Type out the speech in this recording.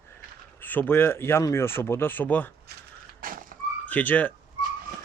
Sobaya yanmıyor sobada. Soba gece.